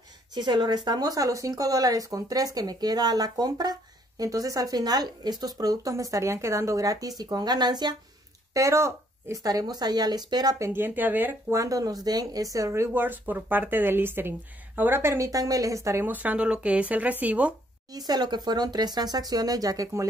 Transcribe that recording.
Si se lo restamos a los $5 con 3 que me queda a la compra, entonces al final estos productos me estarían quedando gratis y con ganancia, pero estaremos ahí a la espera, pendiente a ver cuándo nos den ese rewards por parte de Listerine. Ahora permítanme, les estaré mostrando lo que es el recibo. Hice lo que fueron tres transacciones, ya que como les